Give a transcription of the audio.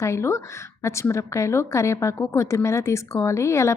పచ్చిమిరపకాయలు, కరివేపాకు, కొత్తిమీర తీసుకోవాలి. ఎలా